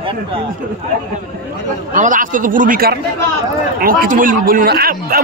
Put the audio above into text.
আমাদের আসতে তো পুরো বেকার, আমার কিছু বলবো না।